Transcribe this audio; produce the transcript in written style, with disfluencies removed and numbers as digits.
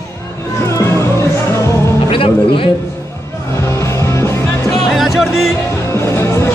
Doble bíceps. ¡Venga, Jordi!